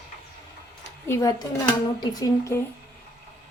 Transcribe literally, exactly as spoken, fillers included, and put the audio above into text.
ಇವತ್ತು ನಾನು ಟಿಫಿನ್ಗೆ.